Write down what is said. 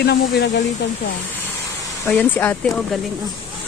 Tingnan mo, pinagalitan siya. Ayan si ate, oh, galing oh.